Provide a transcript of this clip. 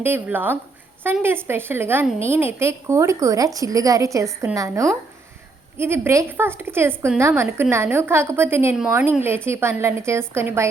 Vlog. Sunday స్పెషల్గా నేనైతే కోడి కూర చిల్లుగారి చేసుకున్నాను. ఇది బ్రేక్ఫాస్ట్కి చేసుకుందాం అనుకున్నాను. కాకపోతే నేను మార్నింగ్ లేచి పనులన్నీ చేసుకొని బయట.